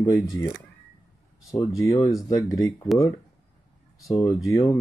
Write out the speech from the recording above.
By geo? So geo is the Greek word. So geo.